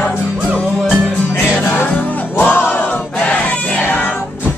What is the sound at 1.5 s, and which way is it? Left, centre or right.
Music, left.